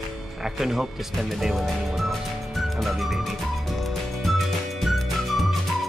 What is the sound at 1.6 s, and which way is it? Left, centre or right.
Music, centre.